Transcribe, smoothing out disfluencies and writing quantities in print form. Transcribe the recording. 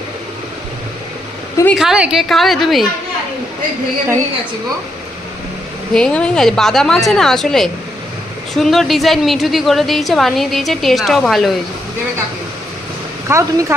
তুমি খাবে কেক? খাবে তুমি? এই ভেঙে ভেঙে গেছে গো। ভেঙে ভেঙে গেছে, বাদাম আছে না আসলে। সুন্দর ডিজাইন মিঠুদি করে দিয়েছে, বানিয়ে দিয়েছে, টেস্টটাও ভালো হয়েছে। দেবে কাকে? খাও তুমি, খাও।